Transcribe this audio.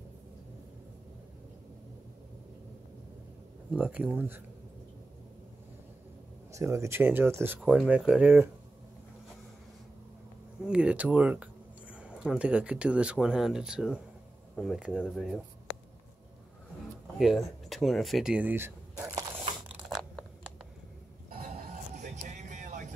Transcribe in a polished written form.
Lucky ones. See if I could change out this coin mech right here and get it to work. I don't think I could do this one-handed, so I'll make another video. Yeah, 250 of these.